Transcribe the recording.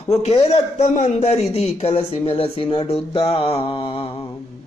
ఒకే రక్తమందరిది కలసి మెలసి నడుద్దాం.